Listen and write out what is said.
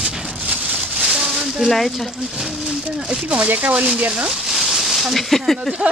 Y la echas. Es que como ya acabó el invierno, están echando todo.